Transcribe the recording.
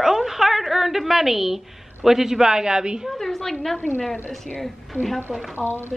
Own hard-earned money. What did you buy, Gabby? No, there's like nothing there this year. We have like all the